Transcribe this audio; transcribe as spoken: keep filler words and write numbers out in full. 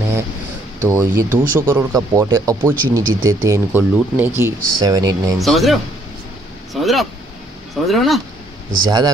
है। तो ये दो सौ करोड़ का पॉट है, अपॉर्चुनिटी देते हैं इनको लूटने की। Seven eight nine समझ रहे हो, समझ रहे हो आप, समझ रहे हो ना? ज़्यादा।